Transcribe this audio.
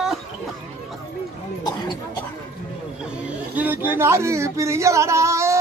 இதுக்கு நாறு பிரியலடா.